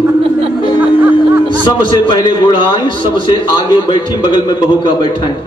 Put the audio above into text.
सबसे पहले बूढ़ा आई, सबसे आगे बैठी, बगल में बहू का बैठा है।